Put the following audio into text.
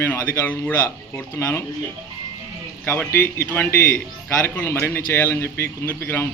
నేను అధికారులను కూడా కోరుతున్నాను. కాబట్టి ఇటువంటి కార్యక్రమాలు మరిన్ని చేయాలని చెప్పి కుందుర్పి గ్రామం.